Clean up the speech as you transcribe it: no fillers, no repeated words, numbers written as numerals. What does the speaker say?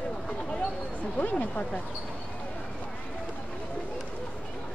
すごい猫たち。